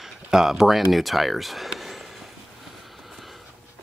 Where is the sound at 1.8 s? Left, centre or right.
Centre.